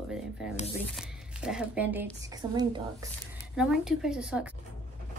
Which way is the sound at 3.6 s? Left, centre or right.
Centre.